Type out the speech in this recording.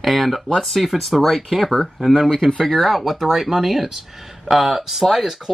And let's see if it's the right camper, and then we can figure out what the right money is. Slide is closed.